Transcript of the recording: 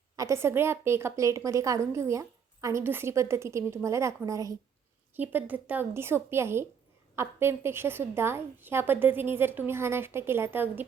आता सगळे आप्पे एका प्लेटमध्ये काढून घेऊया आणि दुसरी पद्धत इथे मी तुम्हाला दाखवणार आहे. ही पद्धत तर अगदी सोपी आहे. आप्पेंपेक्षासुद्धा ह्या पद्धतीने जर तुम्ही हा नाश्ता केला तर अगदी.